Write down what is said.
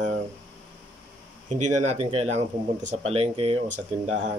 Hindi na natin kailangan pumunta sa palengke o sa tindahan.